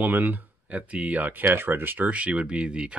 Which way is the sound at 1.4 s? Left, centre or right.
Right.